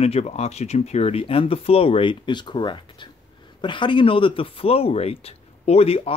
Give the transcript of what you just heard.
Of oxygen purity and the flow rate is correct. But how do you know that the flow rate or the